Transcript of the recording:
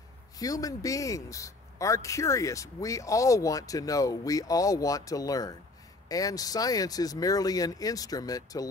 Human beings are curious. We all want to know. We all want to learn. And science is merely an instrument to